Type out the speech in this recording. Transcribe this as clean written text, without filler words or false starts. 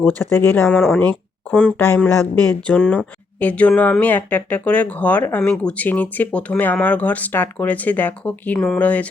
গোছাতে গেলে আমার অনেকক্ষণ টাইম লাগবে। এর জন্য আমি একটা একটা করে ঘর আমি গুছিয়ে নিচ্ছি। প্রথমে আমার ঘর স্টার্ট করেছি, দেখো কি নোংরা হয়েছে।